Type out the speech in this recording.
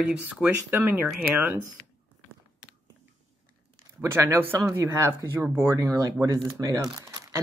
You've squished them in your hands, which I know some of you have because you were bored and you were like, what is this made of? And